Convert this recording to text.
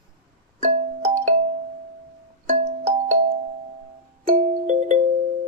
(no speech)